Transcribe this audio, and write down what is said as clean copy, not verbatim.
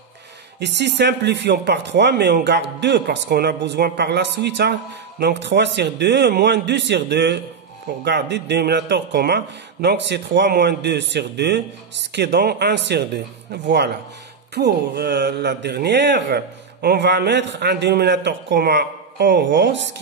Ici, simplifions par 3, mais on garde 2 parce qu'on a besoin par la suite. Hein. Donc 3 sur 2 moins 2 sur 2 pour garder le dénominateur commun. Donc c'est 3 moins 2 sur 2, ce qui donne 1 sur 2. Voilà. Pour la dernière, on va mettre un dénominateur commun en haut, ce qui